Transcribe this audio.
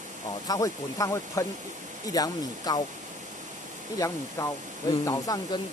哦，它会滚烫，会喷一两米高，一两米高，所以早上跟。